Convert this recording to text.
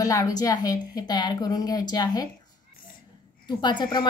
लाडू जे आहेत हे तयार करून घ्यायचे आहेत. तुपाचं प्रमाण.